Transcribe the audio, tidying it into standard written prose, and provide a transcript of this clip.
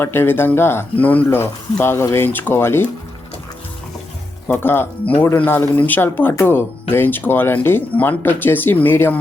పట్టే విధంగా నూనెలో బాగా వేయించుకోవాలి. ఒక 3-4 నిమిషాల పాటు వేయించుకోవాలండి. మంట వచ్చేసి మీడియం.